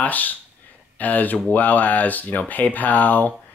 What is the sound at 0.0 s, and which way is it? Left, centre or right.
Speech, left.